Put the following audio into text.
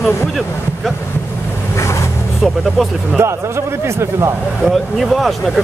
Будет. Стоп, это после финала. Да, це вже буде після фіналу. Неважно,